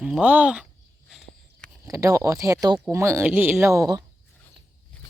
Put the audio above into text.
บ่ กระโดดแท้โตกูมือลิโล